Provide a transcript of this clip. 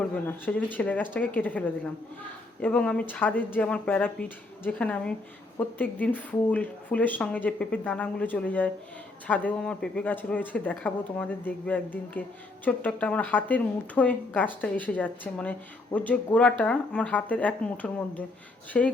করবে না, সেই জন্য ছেলে গাছটাকে কেটে ফেলে দিলাম। এবং আমি ছাদের যে আমার প্যারাপিট, যেখানে আমি প্রত্যেক দিন ফুলের সঙ্গে যে পেঁপের দানাগুলো চলে যায়, ছাদেও আমার পেঁপে গাছ রয়েছে, দেখাবো তোমাদের, দেখবে একদিনকে। ছোট্ট একটা আমার হাতের মুঠোয় গাছটা এসে যাচ্ছে, মানে ওর যে গোড়াটা আমার হাতের এক মুঠোর মধ্যে, সেই।